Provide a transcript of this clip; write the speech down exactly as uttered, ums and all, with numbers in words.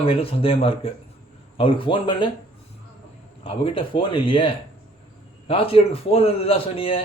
மேலே சந்தேகமாக இருக்குது. அவளுக்கு ஃபோன் பண்ணு. அவகிட்ட ஃபோன் இல்லையே. ராத்திரி அவளுக்கு ஃபோன் இருந்ததா சொன்னியே.